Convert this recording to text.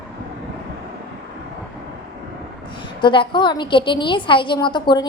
তো দেখো আমি কেটে নিয়ে সাইজের মতো করে।